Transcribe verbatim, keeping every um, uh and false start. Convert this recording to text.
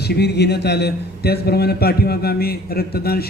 शिबिर घेण्यात आलं. त्याचप्रमाणे पाठीमागं आम्ही रक्तदान.